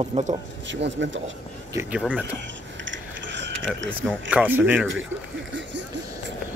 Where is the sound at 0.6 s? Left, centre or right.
Right.